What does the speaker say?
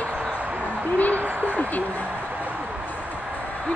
Tampil.